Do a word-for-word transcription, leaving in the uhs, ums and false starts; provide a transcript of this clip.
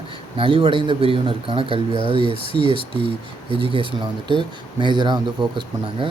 நலிவடைந்த பிரிவினருக்கான கல்வி, அதாவது எஸ்சி எஸ்டி எஜுகேஷனில் வந்துட்டு மேஜராக வந்து ஃபோக்கஸ் பண்ணாங்க.